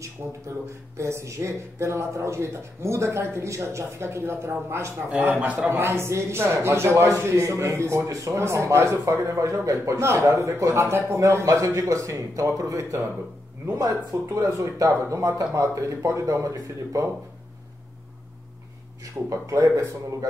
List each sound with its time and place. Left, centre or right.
0.2 s speech: right
14.1 s speech: right
19.2 s speech: right